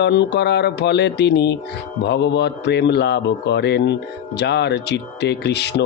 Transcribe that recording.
করার ফলে তিনি ভগবত প্রেম লাভ করেন। যার চিত্তে কৃষ্ণ।